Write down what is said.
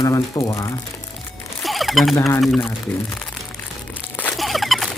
Naman to ha. Dandahanin natin.